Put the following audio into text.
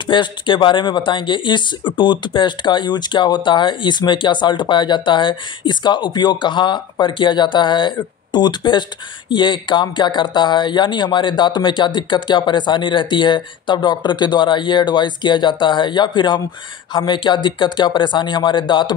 Paste के बारे में बताएंगे। इस टूथपेस्ट का यूज क्या होता है, इसमें क्या साल्ट पाया जाता है, इसका उपयोग कहाँ पर किया जाता है, टूथपेस्ट ये काम क्या करता है, यानी हमारे दांत में क्या दिक्कत क्या परेशानी रहती है तब डॉक्टर के द्वारा ये एडवाइस किया जाता है, या फिर हमें क्या दिक्कत क्या परेशानी हमारे दांत।